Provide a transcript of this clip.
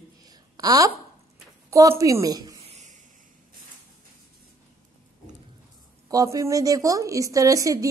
आप कॉपी में देखो इस तरह से।